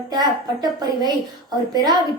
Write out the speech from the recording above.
பட்டப்பரிவை அவர் பெறாவிட்டால்.